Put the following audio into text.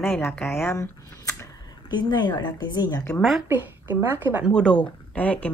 Này là cái này gọi là cái gì nhỉ? Cái mác đi, cái mác khi bạn mua đồ. Đấy, cái.